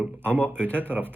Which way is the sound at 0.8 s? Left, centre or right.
Right.